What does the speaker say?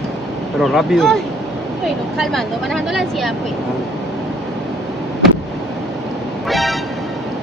Pero rápido. Ay, bueno, calmando, manejando la ansiedad, pues. Dale.